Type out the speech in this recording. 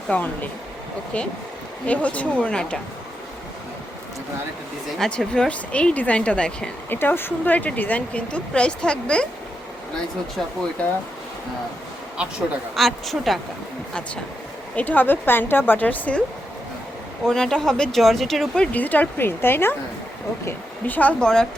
Only. ওকে, এ হচ্ছে ওড়নাটা। এখন আরেকটা ডিজাইন। আচ্ছা ভিউয়ার্স, এই ডিজাইনটা দেখেন, এটাও সুন্দর একটা ডিজাইন কিন্তু। প্রাইস থাকবে? প্রাইস হচ্ছে আপু এটা 800 টাকা। 800 টাকা। আচ্ছা, এটা হবে প্যান্টটা বাটার সিল্ক, ওড়নাটা হবে জর্জেটের উপর ডিজিটাল প্রিন্ট, তাই না? হ্যাঁ। ওকে, বিশাল বড় একটা।